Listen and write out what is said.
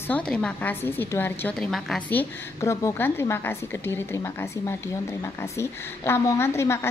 Terima kasih Sidoarjo, terima kasih Grobogan, terima kasih Kediri, terima kasih Madiun, terima kasih Lamongan, terima kasih.